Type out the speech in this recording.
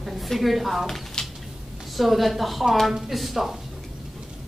And figured out so that the harm is stopped.